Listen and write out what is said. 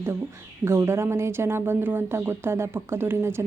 ಗೌಡರ ಮನೆ ಜನ ಬಂದ್ರು ಅಂತ ಗೊತ್ತಾದ ಪಕ್ಕದೂರಿನ ಜನ.